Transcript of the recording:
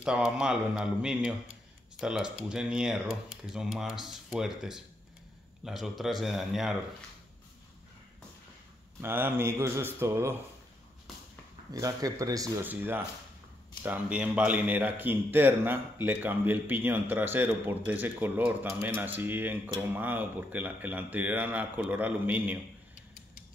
Estaba malo en aluminio. Estas las puse en hierro, que son más fuertes. Las otras se dañaron. Nada, amigos, eso es todo. Mira qué preciosidad. También balinera aquí interna, le cambié el piñón trasero por de ese color, también así encromado, porque el anterior era color aluminio.